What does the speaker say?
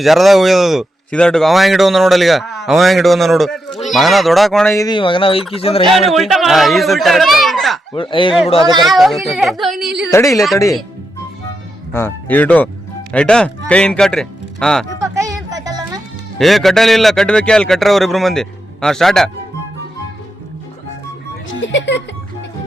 ಜರದಾಗ ಒಯ್ಯೋದು ಸೀದಾ ಇಟ್ಟು. ಅವ ಹೆಂಗ್ ಇಟ್ಕೊಂಡ ನೋಡಲ್ಲ ಈಗ, ಅವ ಹೆಂಗ್ ಇಟ್ಕೊಂಡ ನೋಡು. ಮಗನ ದೊಡ್ಡ ಕೋಣಗಿದಿ ಮಗನ ಒಯ್ಕಿಸಿ ಅಂದ್ರೆ ಹೆಂಗ್ ಮಾಡ್ತಿ? ಹಾ, ಈ ಸಲ ಕರೆಕ್ಟ್. ಏ ಇರ್ಲಿ ಬಿಡು, ಅದು ಕರೆಕ್ಟ್, ಅದು correct. ತಡಿ ಇಲ್ಲೇ ತಡಿ. ಹಾ, ಇಟ್ಟು ರೈಟಾ? ಕೈ ಹಿಂದ್ ಕಟ್ರಿ. ಹಾ. ಏ, ಕಟ್ಟಲಿಲ್ಲ, ಕಟ್ಬೇಕೆ ಅಲ್ಲಿ ಕಟ್ರ ಅವ್ರಿಬ್ರು ಮಂದಿ. ಹಾ, ಸ್ಟಾರ್ಟ.